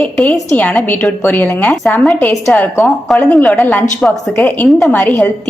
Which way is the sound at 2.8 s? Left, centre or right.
Centre.